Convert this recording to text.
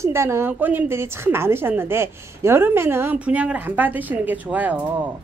하신다는 꽃님들이 참 많으셨는데 여름에는 분양을 안 받으시는 게 좋아요.